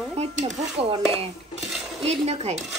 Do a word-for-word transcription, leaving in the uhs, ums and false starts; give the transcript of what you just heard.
સૂંઠનો ભૂકો અને એ જ નખાય.